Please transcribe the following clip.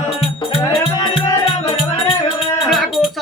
నాకు.